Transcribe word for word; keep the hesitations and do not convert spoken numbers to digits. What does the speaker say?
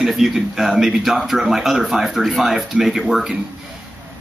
If you could uh, maybe doctor up my other five thirty-five to make it work and.